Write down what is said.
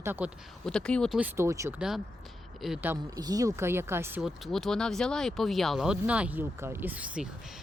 Так от, отакий от листочок, да? Там гілка якась, от вона взяла і пов'яла, одна гілка із всіх.